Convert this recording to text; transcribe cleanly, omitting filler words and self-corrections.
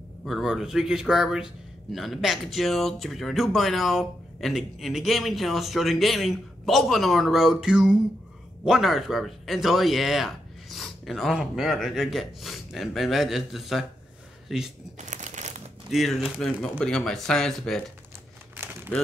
We're on the road to 3K subscribers, and on the back of channel, Jeffrey 2.0, and the gaming channel, Strojan Gaming, both of them are on the road to 100 subscribers. And so yeah, and oh man, I get and that just these are just been opening up my science a bit. Really.